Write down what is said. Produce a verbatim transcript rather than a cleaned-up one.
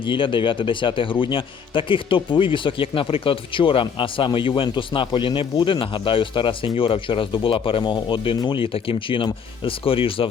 Неділя, дев'яте-десяте грудня. Таких топ-вивісок, як, наприклад, вчора, а саме Ювентус Наполі, не буде. Нагадаю, стара сеньора вчора здобула перемогу один нуль і таким чином, скоріш за